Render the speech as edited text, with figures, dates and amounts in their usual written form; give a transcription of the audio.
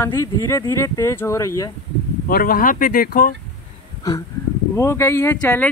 आंधी धीरे धीरे तेज हो रही है और वहाँ पे देखो वो गई है चैलेंज।